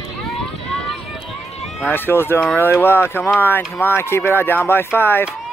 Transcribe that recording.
My school's doing really well. Come on, come on, keep it up. Down by 5.